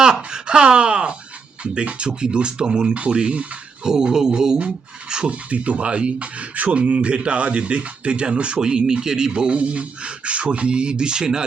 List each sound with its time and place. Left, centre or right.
0.0 s speech: centre
3.8 s music: centre
5.0 s speech: centre
5.3 s speech: right; by 11.4 s centre